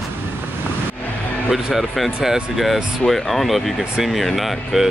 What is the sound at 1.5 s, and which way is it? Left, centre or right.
Speech, centre.